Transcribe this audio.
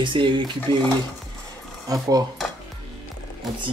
Eseye rekipere ankò yon ti.